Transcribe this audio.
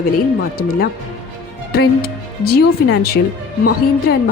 വിലയിൽ മാറ്റമില്ല. Trent, Jio financial, Mahindra and.